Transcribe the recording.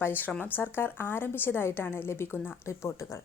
പരിശ്രമം സർക്കാർ ആരംഭിച്ചതായിട്ടാണ് ലഭിക്കുന്ന റിപ്പോർട്ടുകൾ.